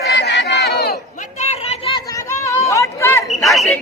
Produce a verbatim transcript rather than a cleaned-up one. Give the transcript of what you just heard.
मतदार राजा जागा हो. वोट कर. नाशिक.